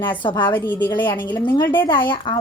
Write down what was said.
സ്വഭാവ രീതികളെയാണെങ്കിലും നിങ്ങളുടേതായ ആ